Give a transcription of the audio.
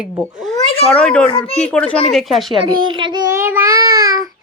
দেখবো। সরই, কি করেছো আমি দেখে আসি আগে।